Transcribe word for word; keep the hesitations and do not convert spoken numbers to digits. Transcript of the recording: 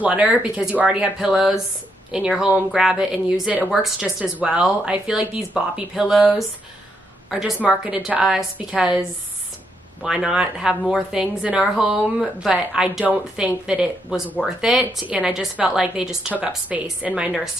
Clutter, because you already have pillows in your home, grab it and use it. It works just as well. I feel like these Boppy pillows are just marketed to us because why not have more things in our home? But I don't think that it was worth it, and I just felt like they just took up space in my nursery.